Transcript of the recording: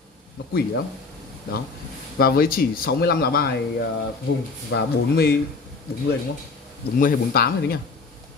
Nó quỷ lắm. Đó. Và với chỉ 65 lá bài vùng và 40 40 đúng không? 40 hay 48 rồi đấy nhỉ?